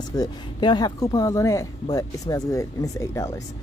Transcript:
Good. They don't have coupons on that, but it smells good and it's $8.